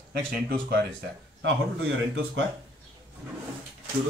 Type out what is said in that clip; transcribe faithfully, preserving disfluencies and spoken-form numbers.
Next N two square is there. Now how to do your N two square? You do.